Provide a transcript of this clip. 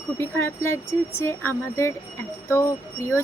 খুবই খারাপ লাগছে যে আমাদের এত প্রিয়।